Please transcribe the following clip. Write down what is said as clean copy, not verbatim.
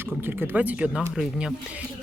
Тільки 21 гривня.